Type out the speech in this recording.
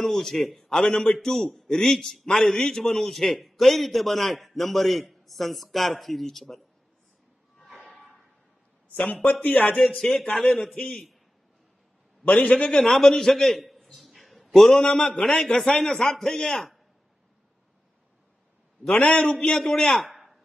બનવું છે. હવે નંબર 2, રીચ. મારે રીચ બનવું છે, કઈ રીતે બનાય? નંબર 1, સંસ્કારથી રીચ બનો. સંપત્તિ આજે છે, કાલે નથી. બની શકે કે ના બની શકે? કોરોનામાં ઘણાય ઘસાઈને સાફ થઈ ગયા, ઘણાય રૂપિયા તોડ્યા.